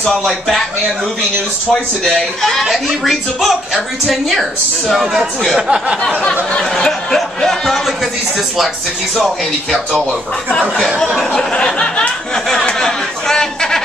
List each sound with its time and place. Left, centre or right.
0.2 s speech: centre
1.7 s a man's voice: centre
5.6 s a sound: right
6.5 s speech: centre
11.1 s a man's voice: centre
12.7 s chatter: centre